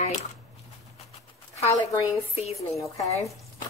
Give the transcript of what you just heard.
Collard green seasoning, okay?